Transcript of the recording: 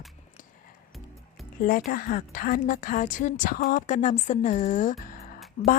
และถ้าหากท่านนะคะชื่นชอบการนำเสนอ บ้